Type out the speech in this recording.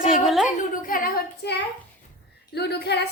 এগুলো? লুডো খেলা হচ্ছে, লুডো খেলা।